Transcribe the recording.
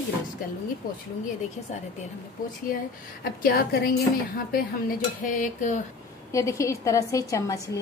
Greece कर लूँगी, पोंछ लूँगी। ये देखिए सारे तेल हमने पोंछ लिया है। अब क्या करेंगे, मैं यहाँ पे हमने जो है एक, ये देखिए इस तरह से ही चम्मच लिया।